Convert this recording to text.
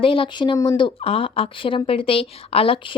అదే లక్షణం ముందు ఆ అక్షరం పెడితే అలక్ష.